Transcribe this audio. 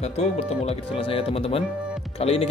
Wabarakatuh. Bertemu lagi di channel saya teman-teman. Kali ini